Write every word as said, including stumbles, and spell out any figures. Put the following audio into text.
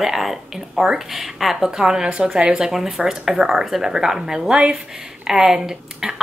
At an ARC at BookCon, and I was so excited. It was like one of the first ever ARCs I've ever gotten in my life, and